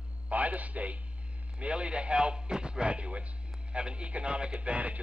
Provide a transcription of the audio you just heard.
By the state merely to help its graduates have an economic advantage.